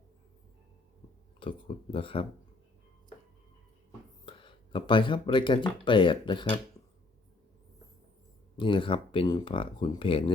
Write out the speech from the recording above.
ตะกรุดนะครับ ต่อไปครับรายการที่ 8 นะครับ นี่นะครับเป็นพระขุนแผน